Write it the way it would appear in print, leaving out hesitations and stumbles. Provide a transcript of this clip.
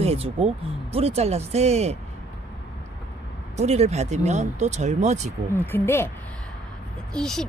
해주고 뿌리 잘라서 새 뿌리를 받으면 또 젊어지고. 근데